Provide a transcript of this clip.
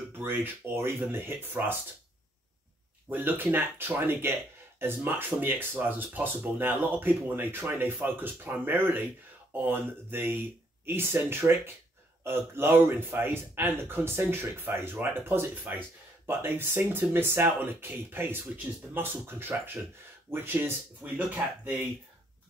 Bridge or even the hip thrust. We're looking at trying to get as much from the exercise as possible. Now, a lot of people, when they train, they focus primarily on the eccentric lowering phase and the concentric phase, right? The positive phase. But they seem to miss out on a key piece, which is the muscle contraction, which is, if we look at the